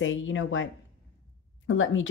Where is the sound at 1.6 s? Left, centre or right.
Left.